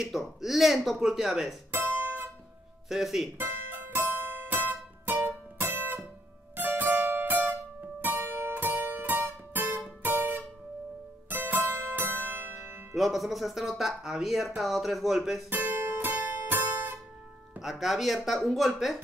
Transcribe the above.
Lento por última vez. Sería así. Luego pasamos a esta nota abierta, dando tres golpes. Acá abierta, un golpe.